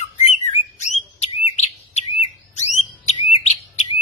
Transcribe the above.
(no speech)